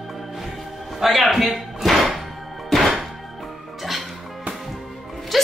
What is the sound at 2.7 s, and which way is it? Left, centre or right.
Thunk, centre.